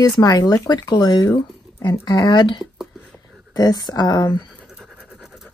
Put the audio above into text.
Use my liquid glue and add this.